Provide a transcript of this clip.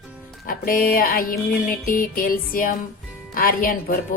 આપણે આ immunity, calcium, iron ભરપૂર.